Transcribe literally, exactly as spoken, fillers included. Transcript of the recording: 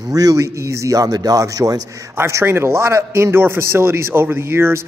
Really easy on the dog's joints. I've trained at a lot of indoor facilities over the years.